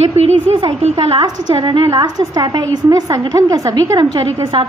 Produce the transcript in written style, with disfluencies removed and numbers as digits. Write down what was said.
ये PDCA cycle का last चरण है, लास्ट स्टेप है। इसमें संगठन के सभी कर्मचारियों के साथ।